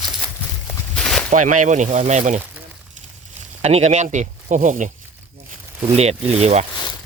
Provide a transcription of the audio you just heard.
ปล่อยไม้บ่นี่ปล่อยไม้บ่นี่ อันนี้ก็แม่นติหกหกนี่ คุณเลดอีหลีวะ